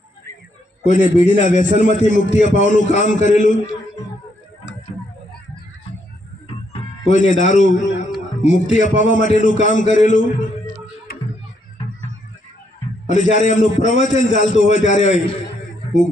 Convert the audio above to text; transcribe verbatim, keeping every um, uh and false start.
કોઈને બીડીના વ્યસનમાંથી મુક્તિ અપાવવાનું કામ કરેલું, કોઈને દારૂ મુક્તિ અપાવવા માટેનું કામ કરેલું. અને જ્યારે એમનું પ્રવચન ચાલતું હોય ત્યારે હું.